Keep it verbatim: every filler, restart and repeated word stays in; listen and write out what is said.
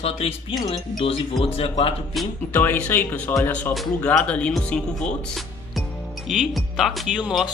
Só três pinos, né? doze volts é quatro pinos. Então é isso aí, pessoal. Olha só, plugado ali no cinco volts. E tá aqui o nosso.